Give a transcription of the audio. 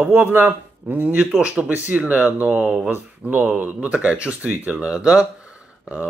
Бавовна, не то чтобы сильная, но такая чувствительная, да.